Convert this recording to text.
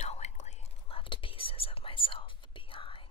Knowingly left pieces of myself behind.